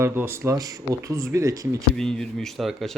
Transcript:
Dostlar, 31 Ekim 2023'te arkadaşlar.